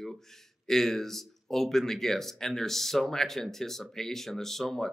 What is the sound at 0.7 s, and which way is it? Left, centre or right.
Speech, centre.